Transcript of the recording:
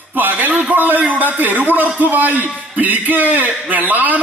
പകൽ കൊള്ളയുടെ തെരുവുണർത്തുമായി PK Vellana.